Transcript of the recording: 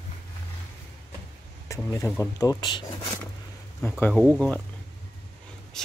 Thùng này thường còn tốt. Còi hú các bạn.